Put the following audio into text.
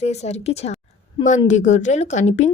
చూసేసరికి చాలా మంది గొర్రెలు.